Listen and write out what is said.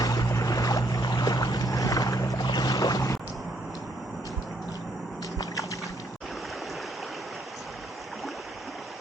(no speech)